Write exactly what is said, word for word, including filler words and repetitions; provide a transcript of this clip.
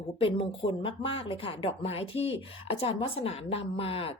เป็นมงคลมากๆเลยค่ะ ดอกไม้ที่อาจารย์วัฒนานำมา